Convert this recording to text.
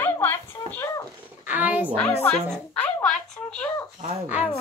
I want some juice. I want some. I want some juice. I want.